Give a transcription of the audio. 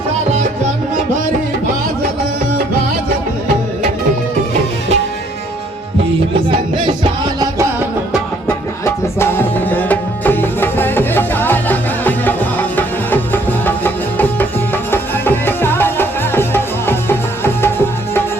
जन्मभरी भाजल भाजल. भीम संदेशाला गान वामनाच साजल. भीम संदेशाला गान वामनाच साजल. भीम संदेशाला गान वामनाच.